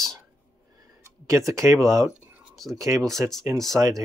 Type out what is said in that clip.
Get the cable out. So the cable sits inside